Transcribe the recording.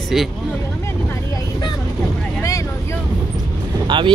Sí. No, yo no me animaría a irme solita por allá. Menos yo.